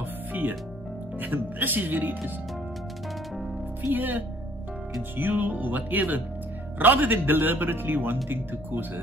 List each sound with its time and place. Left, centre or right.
0.3 s music: right
1.2 s speech: right
3.9 s speech: right